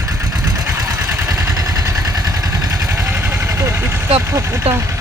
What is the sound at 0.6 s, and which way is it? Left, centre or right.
Vehicle, right.